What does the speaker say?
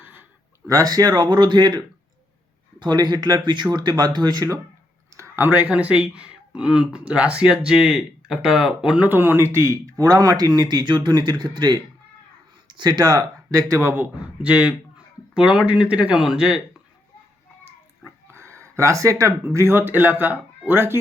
রাশিয়ার অবরোধের ফলে হিটলার পিছু হটতে বাধ্য হয়েছিল। আমরা এখানে সেই রাশিয়ার যে একটা অন্যতম নীতি, পোড়ামাটির নীতি যুদ্ধনীতির ক্ষেত্রে, সেটা দেখতে পাবো যে পোড়ামাটির নীতিটা কেমন, যে রাশিয়া একটা বৃহৎ এলাকা, ওরা কি